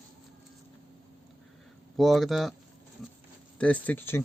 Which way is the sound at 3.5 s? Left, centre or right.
Centre.